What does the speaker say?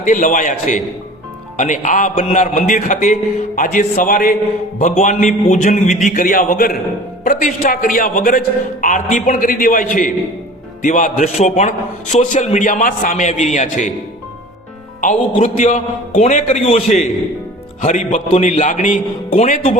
લવાયા છે અને આ બનનાર મંદિર ખાતે આજે સવારે ભગવાનની પૂજન વિધિ કર્યા વગર, પ્રતિષ્ઠા કર્યા વગર જ આરતી પણ કરી દેવાય છે. તેવા દ્રશ્યો પણ સોશિયલ મીડિયામાં સામે આવી રહ્યા છે. આવું કૃત્ય કોણે કર્યું હશે? હરિભક્તોની લાગણી કોણે દુભાવી?